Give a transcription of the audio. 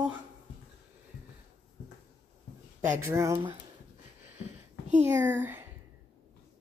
Bedroom here.